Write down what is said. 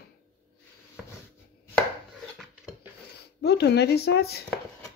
Буду нарезать.